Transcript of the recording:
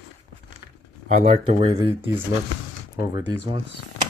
I like the way these look over these ones.